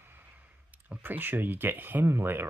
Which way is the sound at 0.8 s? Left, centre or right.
Right.